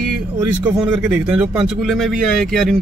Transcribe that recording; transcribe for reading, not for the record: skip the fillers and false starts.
और इसको फोन करके देखते हैं जो पंचकूले में भी आए कि यार।